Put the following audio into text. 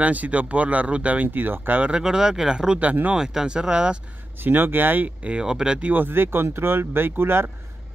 Tránsito por la ruta 22. Cabe recordar que las rutas no están cerradas, sino que hay operativos de control vehicular.